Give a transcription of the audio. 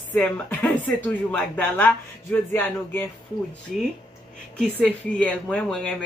Se toujou Magdala. Jodi a nou gen Fuji, ki se fiyèl mwen, mwen renmen.